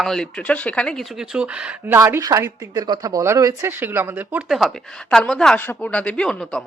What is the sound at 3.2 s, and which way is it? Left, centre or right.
Speech, right.